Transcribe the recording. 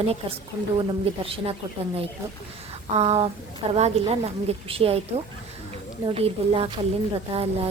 ಕರ್ಸ್ಕೊಂಡು ನಮಗೆ ದರ್ಶನ ಕೊಟ್ಟಂಗಾಯಿತು. ಪರವಾಗಿಲ್ಲ, ನಮಗೆ ಖುಷಿ ಆಯಿತು. ನೋಡಿ, ಇದೆಲ್ಲ ಕಲ್ಲಿನ ರಥ ಎಲ್ಲ.